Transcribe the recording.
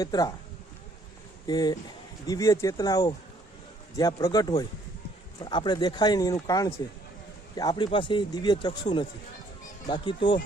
ચેતરા કે દિવ્ય ચેતનાઓ જ્યાં પ્રગટ હોય પણ આપણે દેખાય નહીં, એનું કારણ છે કે આપણી પાસે દિવ્ય ચક્ષુ નથી. બાકી તો.